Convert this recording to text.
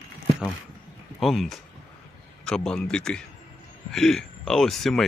Там он кабан дикий. А ось сімейка.